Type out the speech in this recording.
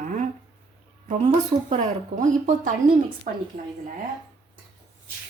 ரொம்ப சூப்பராக இருக்கும். இப்போ தண்ணி மிக்ஸ் பண்ணிக்கலாம் இதில்.